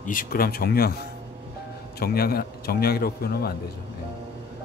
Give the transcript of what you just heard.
20g 정량이라고 표현하면 안 되죠. 예.